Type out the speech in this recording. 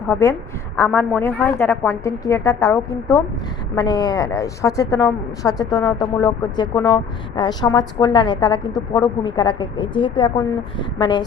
হবে। আমার মনে হয় যারা কন্টেন্ট ক্রিয়েটার তারাও কিন্তু মানে সচেতনতামূলক যে কোনো সমাজ কল্যাণে তারা কিন্তু বড় ভূমিকা রাখে। যেহেতু এখন মানে।